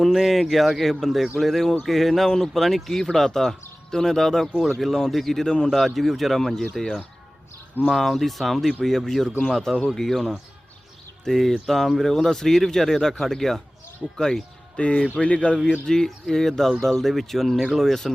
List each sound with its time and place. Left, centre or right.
0.1 s speech: centre
5.7 s speech: centre
14.0 s speech: left
16.0 s speech: centre